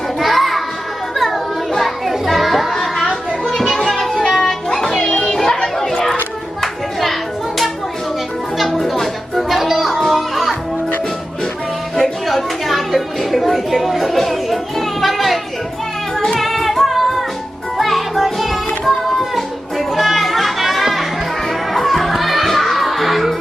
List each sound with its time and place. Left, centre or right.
0.2 s children playing: centre
1.1 s music: centre
2.8 s chatter: centre
3.8 s music: centre
5.2 s music: centre
5.6 s chatter: centre
6.6 s music: centre
8.5 s music: centre
11.9 s a sound: centre
16.1 s music: centre